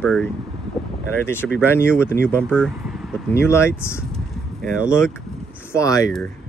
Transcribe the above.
And everything should be brand new with the new bumper, with the new lights, and it'll look fire.